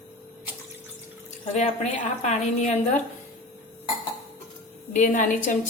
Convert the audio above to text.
હવે આપણે આ પાણીની અંદર 2 નાની ચમચી.